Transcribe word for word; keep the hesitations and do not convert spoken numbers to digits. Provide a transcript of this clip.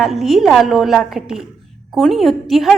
ಲೀಲಾಲೋಲ ಕಟಿ ಕುಣಿಯುತ್ತಿಹಳ.